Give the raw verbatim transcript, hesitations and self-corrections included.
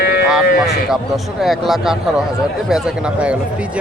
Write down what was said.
আট মাসের গাব দর্শক, এক লাখ আঠারো হাজার দিয়ে বেচা কেনা হয়ে গেল। ফ্রিজিয়ান।